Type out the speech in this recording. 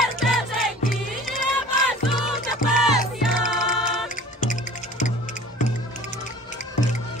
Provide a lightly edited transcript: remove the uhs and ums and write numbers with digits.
Jeitinho é mais um passear.